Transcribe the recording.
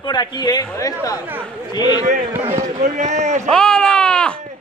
Por aquí, ¿eh? Sí. Muy bien, muy bien. ¡Hola!